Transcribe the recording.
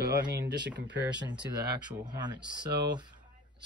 I mean, just a comparison to the actual horn itself.